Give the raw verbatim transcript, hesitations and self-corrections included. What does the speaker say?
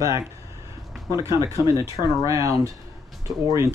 Back, I'm gonna kinda come in and turn around to orient.